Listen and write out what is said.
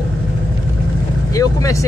Eu comecei